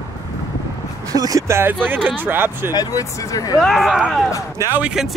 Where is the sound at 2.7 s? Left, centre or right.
Left.